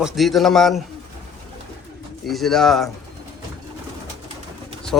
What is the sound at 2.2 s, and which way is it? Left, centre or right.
Speech, centre.